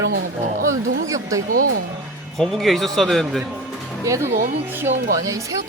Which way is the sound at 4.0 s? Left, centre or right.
Right.